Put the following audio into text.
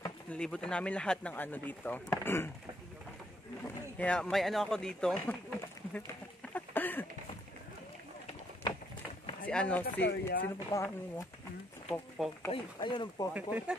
Nalibot na namin lahat ng ano dito. Kaya may ano ako dito. Si ano, sino pa pangalan mo? Pok Pok Pok. Ay, ayun ang pok pok.